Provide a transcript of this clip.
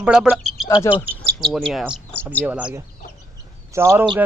बड़ा बड़ा, अच्छा वो नहीं आया, अब ये वाला आ गया। 4 हो गए।